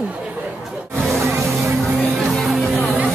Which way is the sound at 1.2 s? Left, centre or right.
Right.